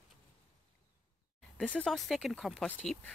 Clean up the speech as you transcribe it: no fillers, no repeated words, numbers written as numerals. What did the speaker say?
This is our second compost heap.